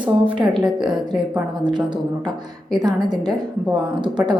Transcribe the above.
Soft ആയിട്ടുള്ള ക്രേപ്പാണ് വന്നിട്ടുള്ളതെന്ന് തോന്നുന്നു കേട്ടോ. ഇതാണ് ഇതിന്റെ ദുപ്പട്ട.